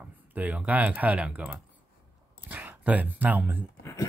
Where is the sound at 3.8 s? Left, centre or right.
Left.